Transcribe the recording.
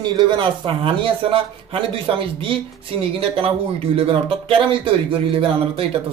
লইবেন। আর হানি আছে না, হানি 2 চামচ দি চিনি কিনে কেনা হুই টুই লইবেন, অর্থাৎ ক্যারামেল তৈরি করে লইবেন। আপনারা তো এটা তো।